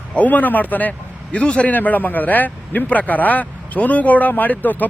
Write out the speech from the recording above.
ಅವಮಾನ ಮಾಡ್ತಾನೆ. ಇದು ಸರಿನೇ ಮೇಡಮ್? ಹಂಗಾದ್ರೆ ನಿಮ್ ಪ್ರಕಾರ ಸೋನು ಗೌಡ ಮಾಡಿದ್ದು ತಪ್ಪು.